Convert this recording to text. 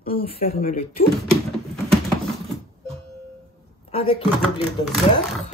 On ferme le tout avec le gobelet doseur.